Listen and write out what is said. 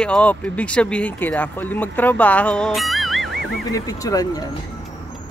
Off. Ibig sabihin, kailangan ko ulit magtrabaho. Ano pinipicturan yan?